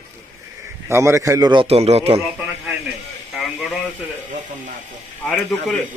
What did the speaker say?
আমারে খাইলো রতন, রতন। রতনে খায় নাই, কারণ ঘটনা হচ্ছে রতন না তো। আরে দুঃখ করে।